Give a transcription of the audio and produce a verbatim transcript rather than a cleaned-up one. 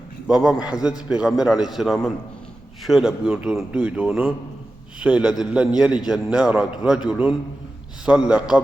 Babam Hazreti Peygamber Aleyhisselam'ın şöyle buyurduğunu duyduğunu söyledi. Len yelicen nâra raculun salle.